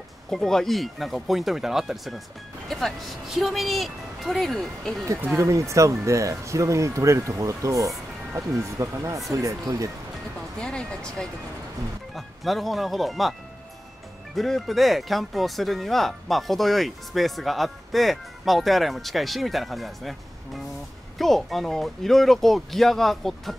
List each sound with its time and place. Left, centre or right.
0.3 s speech: centre
5.2 s speech: right
10.6 s speech: centre
14.3 s speech: centre